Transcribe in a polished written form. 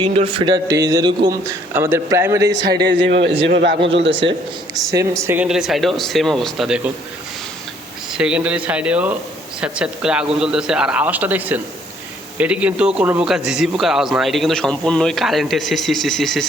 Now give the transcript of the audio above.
Indoor ফিডারটি যেরকম আমাদের primary সাইডে যেভাবে যেভাবে আগুন জ্বলতেছে, সেম সেকেন্ডারি সাইডেও সেম অবস্থা। দেখুন, সেকেন্ডারি সাইডেও স্যাঁত স্যাঁত করে আগুন জ্বলতেছে। আর আওয়াজটা দেখছেন, এটি কিন্তু কোনো প্রকার ঝিঝি পোকার আওয়াজ না, এটি কিন্তু সম্পূর্ণই কারেন্টের C C C C C.